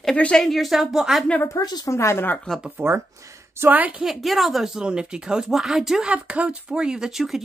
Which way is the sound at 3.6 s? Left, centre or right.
Right.